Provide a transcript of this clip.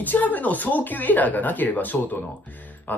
日ハムの送球エラーがなければショートの、